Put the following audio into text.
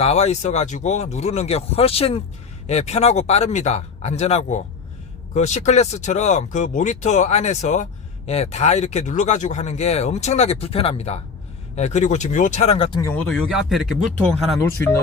나와 있어 가지고 누르는 게 훨씬 편하고 빠릅니다. 안전하고 그 C클래스처럼 그 모니터 안에서 다 이렇게 눌러 가지고 하는 게 엄청나게 불편합니다. 그리고 지금 요 차량 같은 경우도 여기 앞에 이렇게 물통 하나 놓을 수 있는.